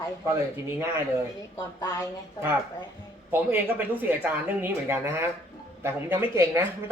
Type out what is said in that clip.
ก็เลยทีนี้ง่ายเลย ทีนี้ก่อนตายไงก็ ครับ ไปให้ ผมเองก็เป็นลูกศิษย์อาจารย์เรื่องนี้เหมือนกันนะฮะ แต่ผมยังไม่เก่งนะไม่